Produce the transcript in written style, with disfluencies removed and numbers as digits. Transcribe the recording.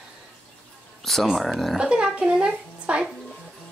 Somewhere in there. Put the napkin in there. It's fine.